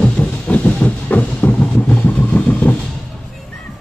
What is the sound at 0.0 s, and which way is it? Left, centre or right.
Music, centre.